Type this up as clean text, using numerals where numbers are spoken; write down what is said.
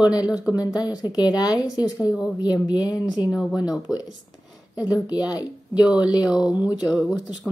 Poned los comentarios que queráis, si os caigo bien, bien, si no, bueno, pues es lo que hay. Yo leo mucho vuestros comentarios.